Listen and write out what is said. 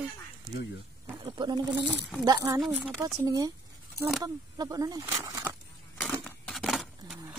Iya. Lebokno ning kene. Ndak nganu apa jenenge? Lempeng lebokno.